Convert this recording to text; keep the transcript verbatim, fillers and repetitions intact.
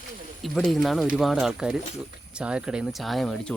ഇവിടെ ഇരുന്നാണ് ഒരുപാട് ആൾക്കാർ ചായക്കടയിൽ നിന്ന് ചായ മേടിച്ച്.